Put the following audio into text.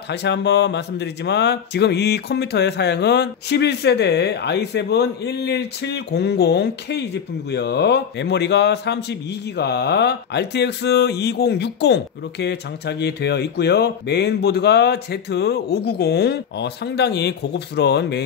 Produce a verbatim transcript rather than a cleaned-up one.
다시 한번 말씀드리지만 지금 이 컴퓨터의 사양은 십일 세대 아이 세븐 일일칠공공 케이 제품이고요. 메모리가 삼십이 기가, 알티엑스 이공육공 이렇게 장착이 되어 있고요. 메인보드가 제트 오구공, 어, 상당히 고급스러운 메인